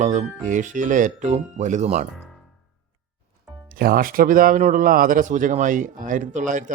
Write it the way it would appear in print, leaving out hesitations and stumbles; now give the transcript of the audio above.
ഏഷ്യയിലെ ഏറ്റവും വലുതുമാണ്. രാഷ്ട്രപിതാവിനോടുള്ള ആദരസൂചകമായി 1900.